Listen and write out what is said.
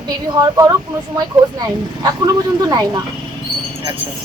Baby হওয়ার পরও কোনো সময় খোঁজ নেয়নি, এখনো পর্যন্ত নেয় না। আচ্ছা।